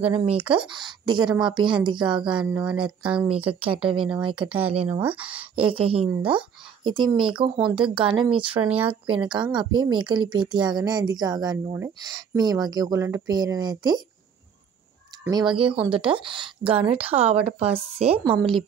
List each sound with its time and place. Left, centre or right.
0.1 s a woman's voice: right
2.3 s speech: centre
3.4 s a woman's voice: right
5.0 s speech: centre
5.6 s a woman's voice: right
8.5 s speech: centre
9.0 s a woman's voice: centre
15.5 s a woman's voice: right